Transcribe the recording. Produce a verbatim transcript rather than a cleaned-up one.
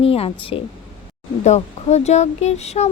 আছে। দক্ষযজ্ঞের সময়।